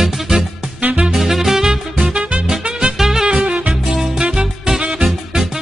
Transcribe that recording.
(no speech)